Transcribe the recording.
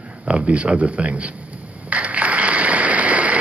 Of these other things.